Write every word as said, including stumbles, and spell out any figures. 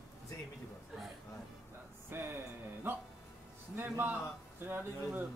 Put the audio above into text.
ぜひ見てください。はい。せーの、シネマチラリズム。